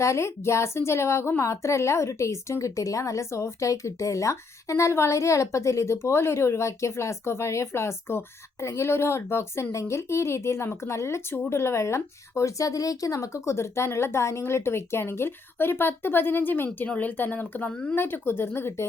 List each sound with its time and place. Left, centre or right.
0.0 s a woman's voice: left
17.7 s speech: centre
17.9 s speech: left